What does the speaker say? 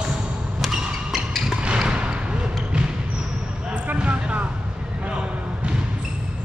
Bukan kata.